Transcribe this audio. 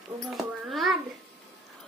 ओ भगवान।